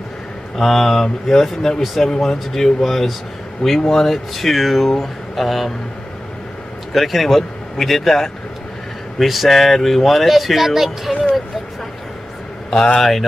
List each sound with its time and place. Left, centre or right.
0.6 s speech: centre
6.9 s a man's voice: centre
12.7 s speech: left
13.0 s speech: centre